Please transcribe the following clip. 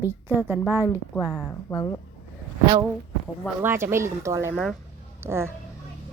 Bigger กันบ้างดีกว่า หวัง แล้วผมหวังว่าจะไม่ลืมตัวอะไรมั้ง อ่ะ